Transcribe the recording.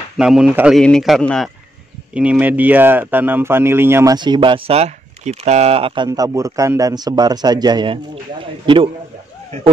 Namun kali ini karena ini media tanam vanilinya masih basah, kita akan taburkan dan sebar saja ya. Hidup.